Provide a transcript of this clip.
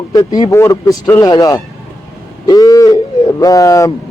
تے 30 بور پسٹل ہیگا، ایہہ۔